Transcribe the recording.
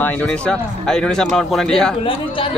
Indonesia melawan Polandia.